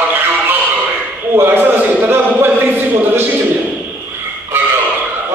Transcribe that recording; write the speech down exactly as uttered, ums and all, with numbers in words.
Уделю много времени. Ой, Александр Васильевич, тогда буквально тридцать секунд, отдышите мне. Пожалуйста.